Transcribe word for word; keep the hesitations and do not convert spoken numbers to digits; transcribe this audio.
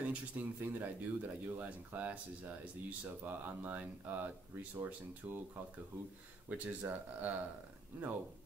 An interesting thing that I do that I utilize in class is, uh, is the use of uh, online uh, resource and tool called Kahoot, which is uh, uh, you know.